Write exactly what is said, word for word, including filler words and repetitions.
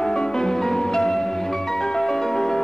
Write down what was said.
(no speech)